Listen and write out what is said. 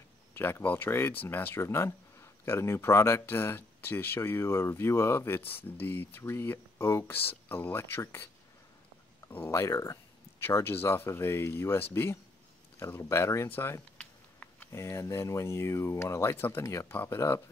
Jack of all trades and master of none. Got a new product to show you a review of. It's the 3 Oaks electric lighter. Charges off of a USB. Got a little battery inside. And then when you want to light something, you pop it up.